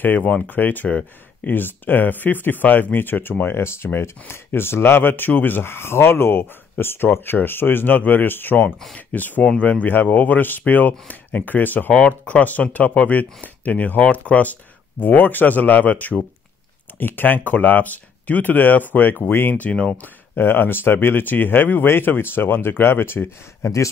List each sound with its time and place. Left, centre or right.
0.0 s speech: left
0.8 s speech: left
1.5 s speech: left
15.0 s speech: left
19.7 s speech: left
20.0 s speech: left